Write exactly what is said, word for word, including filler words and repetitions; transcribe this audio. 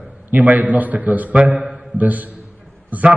Nie ma jednostek O S P bez